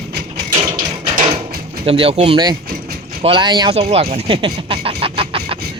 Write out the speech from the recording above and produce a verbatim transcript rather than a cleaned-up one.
เติมเดียวคุ้มเลย พอไล่เงาซกลวกมัน.